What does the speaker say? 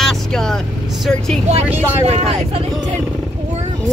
Alaska searching for Siren Head. Is that a dead corpse?